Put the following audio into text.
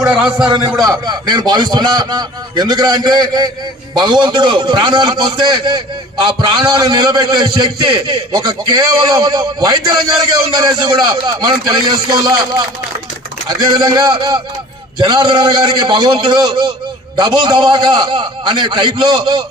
కూడా రాస్తారని కూడా నేను భావిస్తున్నా. ఎందుకురా అంటే భగవంతుడు ప్రాణాలు పోస్తే ఆ ప్రాణాలు నిలబెట్టే శక్తి ఒక కేవలం వైద్య రంగానికే ఉందనేసి కూడా మనం తెలియజేసుకోవాలా. అదేవిధంగా జనార్దన గారికి భగవంతుడు డబుల్ ధమాకా అనే టైప్ లో.